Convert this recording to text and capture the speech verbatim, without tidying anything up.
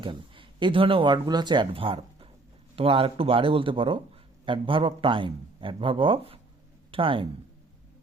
এই ধরনের ওয়ার্ডগুলো হচ্ছে অ্যাডভার্ব। তোমরা আরেকটু বাড়ে বলতে পারো, adverb of time, adverb of time.